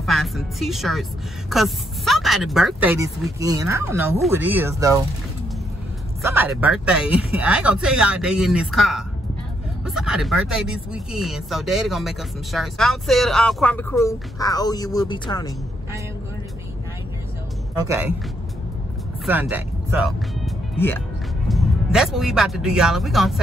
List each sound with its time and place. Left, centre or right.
0.0 s a woman's voice: centre
6.2 s speech: centre
17.7 s speech: centre
19.2 s speech: centre